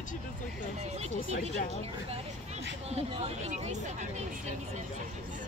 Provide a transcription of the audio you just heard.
She does like the close to the ground. Care about it, first of all, and Grace said the things.